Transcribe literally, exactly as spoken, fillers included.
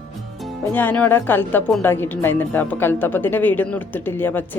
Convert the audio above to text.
അപ്പോൾ ഞാനിവിടെ കൽത്തപ്പം ഉണ്ടാക്കിയിട്ടുണ്ടായിരുന്നു കേട്ടോ. അപ്പോൾ കൽത്തപ്പത്തിന്റെ വീഡിയോ ഒന്നും എടുത്തിട്ടില്ല. പച്ച.